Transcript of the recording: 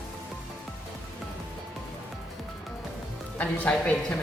อันนี้ใช้เป็นใช่ไหม